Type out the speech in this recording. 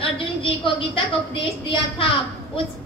अर्जुन जी को गीता का उपदेश दिया था। उस।